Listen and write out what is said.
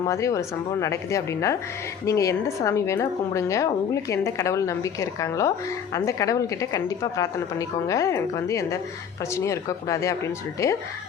மாதிரி ஒரு சம்பவம் நடக்குது அப்படின்னா நீங்கள் எந்த சாமி வேணால் கும்பிடுங்க. உங்களுக்கு எந்த கடவுள் நம்பிக்கை இருக்காங்களோ அந்த கடவுள்கிட்ட கண்டிப்பாக பிரார்த்தனை பண்ணிக்கோங்க, எனக்கு வந்து எந்த பிரச்சனையும் இருக்கக்கூடாது அப்படின்னு சொல்லிட்டு.